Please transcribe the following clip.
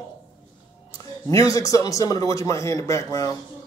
Music, something similar to what you might hear in the background.